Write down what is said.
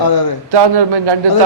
താന്ന് രണ്ട്.